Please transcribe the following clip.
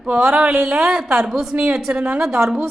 போகிற வழியில் தர்பூசணி வச்சுருந்தாங்க.